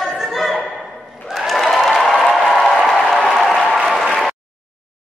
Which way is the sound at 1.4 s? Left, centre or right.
Centre.